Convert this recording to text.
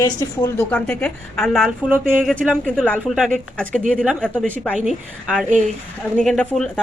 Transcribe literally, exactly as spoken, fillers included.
এসেছি ফুল দোকান থেকে, আর লাল ফুলও পেয়ে গেছিলাম, কিন্তু লাল ফুলটা আগে আজকে দিয়ে দিলাম, এত বেশি পাইনি। আর এই অগ্নিগেন্ডা ফুল।